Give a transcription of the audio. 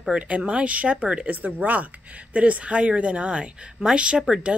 And my shepherd is the rock that is higher than I. My shepherd does.